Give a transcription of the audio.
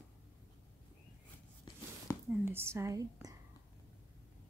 And this side.